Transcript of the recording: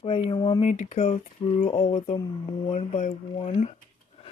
Wait, you want me to go through all of them one by one?